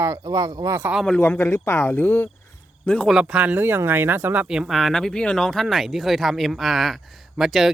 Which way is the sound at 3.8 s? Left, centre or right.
Right.